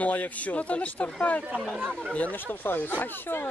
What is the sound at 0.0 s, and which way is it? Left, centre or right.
Speech, left.